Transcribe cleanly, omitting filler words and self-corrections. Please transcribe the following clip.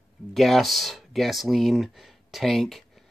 Gasoline tank.